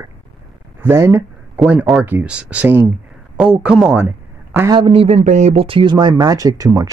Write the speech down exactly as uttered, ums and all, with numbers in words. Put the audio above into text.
Then Gwen argues, saying, "Oh, come on, I haven't even been able to use my magic too much.